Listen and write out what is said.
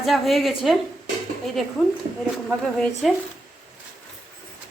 ভাজা হয়ে গেছে, এই দেখুন এরকমভাবে হয়েছে।